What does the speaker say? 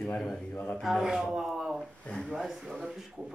Vari vaviri vakapinda. Awawawa, handivazivi vakatosvikopa.